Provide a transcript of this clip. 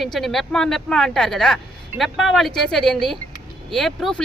మెప్మా మెప్మా అంటారు కదా, మెప్మా వాళ్ళు చేసేది ఏంది? ఏ ప్రూఫ్?